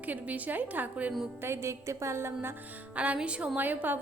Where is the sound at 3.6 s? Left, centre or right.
Right.